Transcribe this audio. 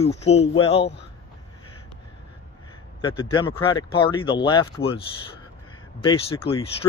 Full well that the Democratic Party, the left, was basically stripped.